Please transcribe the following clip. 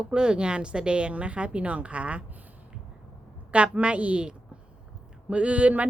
กเลิกงานแสดงนะคะ พี่น้องคะ กลับมาอีก มื้ออื่นวัน